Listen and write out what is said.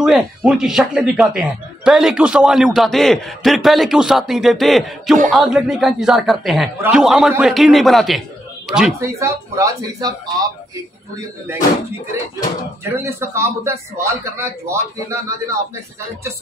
हुए उनकी शक्लें दिखाते हैं। पहले क्यों सवाल नहीं उठाते, फिर पहले क्यों साथ नहीं देते, क्यों आग लगने का इंतजार करते हैं, क्यों अमन को यकीन नहीं बनाते? जी मुराद सईद साहब, आप एक थोड़ी अपनी लैंग्वेज ठीक करें। जर्नलिस्ट का काम होता है सवाल करना, जवाब देना ना देना। आपने।